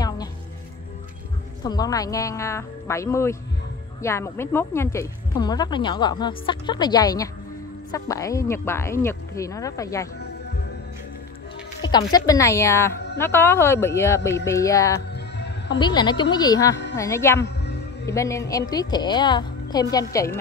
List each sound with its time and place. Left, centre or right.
1.6 s speech: centre
11.8 s speech: centre
15.1 s music: left
15.8 s speech: centre
17.4 s music: left
18.0 s speech: centre